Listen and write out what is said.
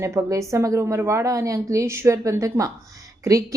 પગલે સમગ્ર ઉમરવાડા અને અંકલેશ્વર પંથકમાં ક્રિકેટ.